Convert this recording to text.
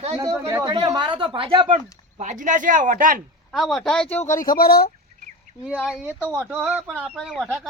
મારા તો ભાજા પણ ભાજીના છે આ વઢાન. આ વઢાએ કેવું કરી ખબર હે? એ તો વઢો હે, પણ આપણે વઢા.